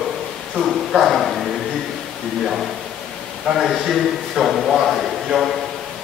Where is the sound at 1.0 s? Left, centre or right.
Centre.